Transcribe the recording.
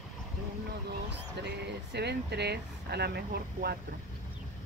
1, 2, 3. Se ven 3, a lo mejor 4.